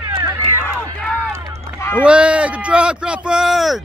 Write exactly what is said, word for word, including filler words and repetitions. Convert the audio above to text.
Away, good job, Crawford!